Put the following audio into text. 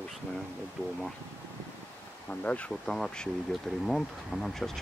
Вкусная у дома. А дальше вот там вообще идет ремонт. А нам сейчас.